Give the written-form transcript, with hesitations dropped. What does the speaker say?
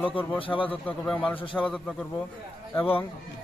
করব, সেবা যত্ন করবো এবং মানুষের সেবা যত্ন করব এবং।